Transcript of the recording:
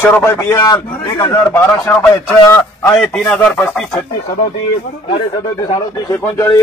रुपये BL, 1000 1200 रुपये H आहे, 3000 35 36 37 37.5 38 39.